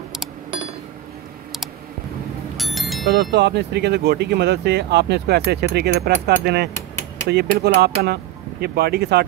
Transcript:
तो दोस्तों आपने इस तरीके से गोटी की मदद से आपने इसको ऐसे अच्छे तरीके से प्रेस कर देना है, तो ये बिल्कुल आपका ना ये बॉडी के साथ।